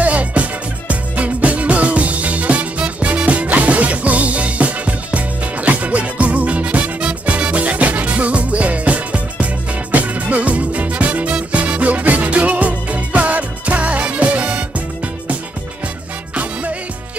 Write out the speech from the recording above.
We've been moved. Like the way you groove. I like the way you groove. When you get to move, get to move. We'll be doing right time. I'll make you.